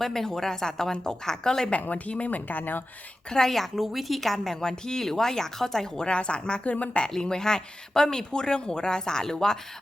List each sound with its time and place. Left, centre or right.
0.0 s speech: centre
2.0 s speech: left
2.5 s speech: left
3.2 s speech: left
3.5 s a woman's voice: centre
4.6 s speech: left
6.0 s a woman's voice: left
6.7 s speech: left
7.2 s speech: left